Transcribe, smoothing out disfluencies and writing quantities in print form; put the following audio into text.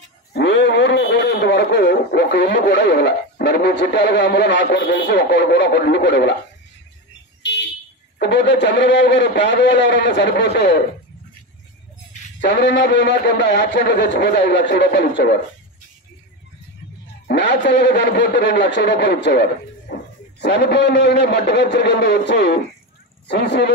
ఏ ఊర్లో కూడా ఇంతవరకు ఒక ఇల్లు కూడా ఇవ్వాల. మరి మీ చిట్యాల గ్రామంలో నాకు కూడా తెలిసి ఒక్కరు కూడా ఒక ఇల్లు కూడా ఇవ్వాల. కాకపోతే చంద్రబాబు గారు పేదవాళ్ళు ఎవరైనా చనిపోతే చంద్రన్న బీమా కింద యాక్సిడెంట్లు చచ్చిపోతే 5 లక్షల రూపాయలు ఇచ్చేవారు. న్యాచురల్గా చనిపోతే 2 లక్షల రూపాయలు ఇచ్చేవారు. చనిపోయిన రోజునే మట్టి ఖర్చుల కింద వచ్చి సీసీలు.